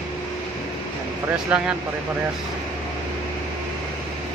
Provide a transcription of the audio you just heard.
Yan, parehas lang yan, pare-parehas.